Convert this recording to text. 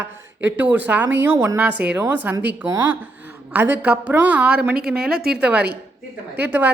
8 ஊர் சாமியும் ஒன்றா சேரும், சந்திக்கும். அதுக்கப்புறம் 6 மணிக்கு மேலே தீர்த்தவாரி.